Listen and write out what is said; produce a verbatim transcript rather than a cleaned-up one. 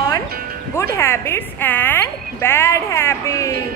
On good habits and bad habits.